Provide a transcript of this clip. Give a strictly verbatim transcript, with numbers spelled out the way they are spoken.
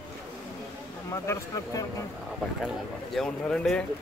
Mother structure. ఏమంటున్నారండి?